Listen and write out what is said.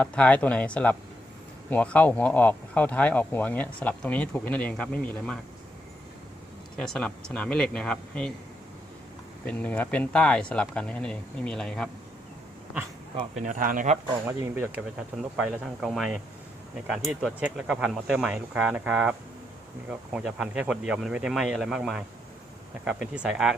รับท้ายตัวไหนสลับ หัวเข้าหัวออกเข้าท้ายออกหัวเงี้ยสลับตรงนี้ให้ถูกแค่นั้นเองครับไม่มีอะไรมาก แค่สลับสนามแม่เหล็กนะครับ ให้ เป็นเหนือเป็นใต้สลับกันแค่นั้นเองไม่มีอะไรครับ อ่ะก็เป็นแนวทางนะครับก็หวังว่าจะมีประโยชน์แก่ประชาชนทั่วไปและช่างเกาไม้ ในการที่ตรวจเช็คและก็พันมอเตอร์ใหม่ให้ลูกค้านะครับ นี่ก็คงจะพันแค่ขดเดียวมันไม่ได้ไหม้อะไรมากมาย นะครับเป็นที่สายอาร์ค